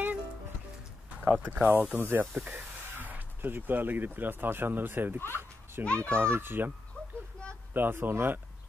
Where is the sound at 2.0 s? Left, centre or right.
Right.